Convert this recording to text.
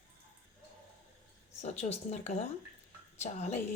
So చూస్తున్నారు కదా, చాలా.